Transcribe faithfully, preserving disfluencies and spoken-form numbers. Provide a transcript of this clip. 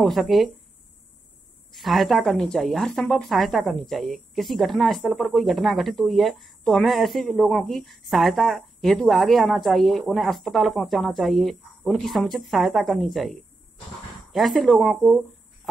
हो सके सहायता करनी चाहिए, हर संभव सहायता करनी चाहिए। किसी घटना स्थल पर कोई घटना घटित हुई है तो हमें ऐसे लोगों की सहायता हेतु आगे आना चाहिए, उन्हें अस्पताल पहुंचाना चाहिए, उनकी समुचित सहायता करनी चाहिए। ऐसे लोगों को।